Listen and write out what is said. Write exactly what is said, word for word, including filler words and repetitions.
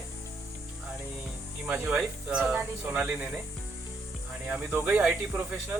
आणि ही माझी वाईफ सोनाली. सोनाली नेने आणि आम्ही दोघंही I T professional.